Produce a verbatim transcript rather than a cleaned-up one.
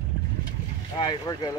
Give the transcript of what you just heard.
All right, we're good.